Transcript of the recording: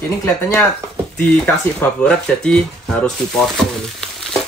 Ini kelihatannya dikasih bubble wrap, jadi harus dipotong ini.